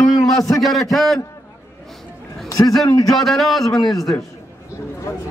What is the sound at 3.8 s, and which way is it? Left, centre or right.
Speech, left.